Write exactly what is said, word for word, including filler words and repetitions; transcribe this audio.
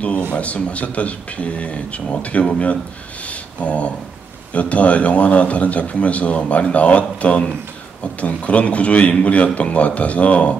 도 말씀하셨다시피 좀 어떻게 보면 어, 여타 영화나 다른 작품에서 많이 나왔던 어떤 그런 구조의 인물이었던 것 같아서.